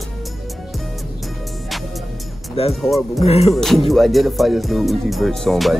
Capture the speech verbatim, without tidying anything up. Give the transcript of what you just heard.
That's horrible grammar. Can you identify this Lil Uzi Vert song by